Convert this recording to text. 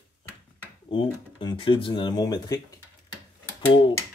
ou une clé dynamométrique pour